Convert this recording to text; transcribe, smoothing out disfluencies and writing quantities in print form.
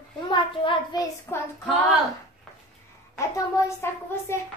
Um mato lá de vez em quando cola. É tão bom estar com você.